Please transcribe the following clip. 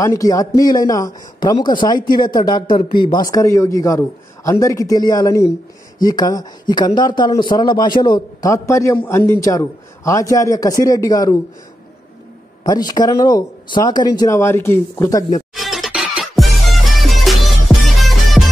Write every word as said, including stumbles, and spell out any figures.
దానికి ఆత్మీయులైన ప్రముఖ సాహితీవేత్త doctor P Bhaskara యోగి గారు అందరికీ తెలియాలని ఈ క ఈ కందార్థాలను సరళ భాషలో తాత్పర్యం అందించారు. ఆచార్య కసిరెడ్డి గారు పరిష్కరణలో సహకరించిన వారికి కృతజ్ఞత.